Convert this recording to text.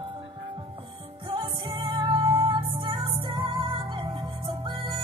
'Cause here I'm still standing, so believe.